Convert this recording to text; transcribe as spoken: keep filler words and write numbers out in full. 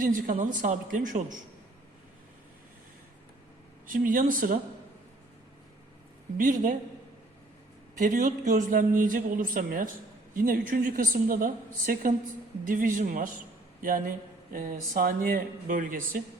Birinci kanalı sabitlemiş olur. Şimdi yanı sıra bir de periyot gözlemleyecek olursam eğer, yine üçüncü kısımda da second division var. Yani e, saniye bölgesi.